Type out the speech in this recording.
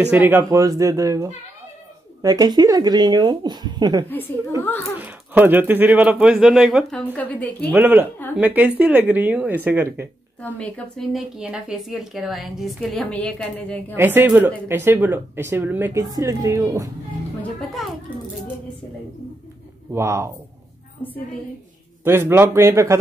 श्री का पोज दे दो एगो। मैं कैसी लग रही हूँ? हाँ, ज्योति श्री वाला पोज दो ना एक बार। हम कभी देखे? बोलो बोलो, मैं कैसी लग रही हूँ ऐसे करके। तो हम मेकअप तो नहीं किए ना, फेशियल करवाए हैं, जिसके लिए हमें ये करने जाए कि ऐसे ही बोलो, ऐसे ही बोलो, ऐसे ही बोलो, मैं कैसी लग रही हूँ? मुझे पता है कि मैं बढ़िया जैसी लग रही हूँ। वाओ। इसीलिए तो इस ब्लॉग को यहीं पे खत्म।